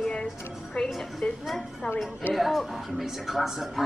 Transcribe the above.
Creating a business, selling ebooks. Here, Kimmisa.